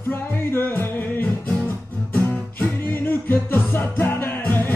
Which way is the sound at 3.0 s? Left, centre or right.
Left.